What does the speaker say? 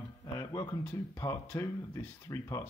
Welcome to part two of this three-part